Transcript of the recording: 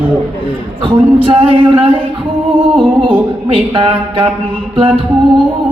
คนใจไร้คู่ ไม่ต่างกับปลาทู